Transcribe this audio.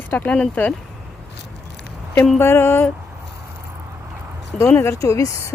टाकल्यानंतर सप्टेंबर 2024.